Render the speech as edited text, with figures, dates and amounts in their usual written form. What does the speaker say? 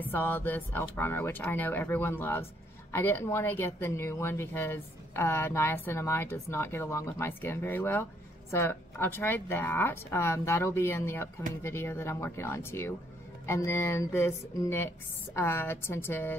Saw this e.l.f. primer, which I know everyone loves. I didn't want to get the new one because niacinamide does not get along with my skin very well. So I'll try that. That'll be in the upcoming video that I'm working on too. And then this NYX tinted